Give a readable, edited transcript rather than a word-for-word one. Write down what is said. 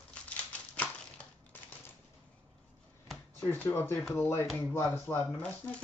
Series 2 update for the Lightning, Vladislav Namestnikov.